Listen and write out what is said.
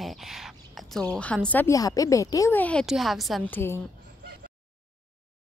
है। तो हम सब यहाँ पे बैठे हुए हैं to have something.